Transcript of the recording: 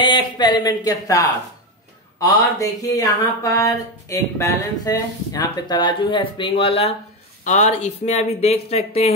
Experiment के साथ। और देखिए यहाँ पर एक बैलेंस है, यहाँ पे तराजू है स्प्रिंग वाला, और इसमें अभी देख सकते।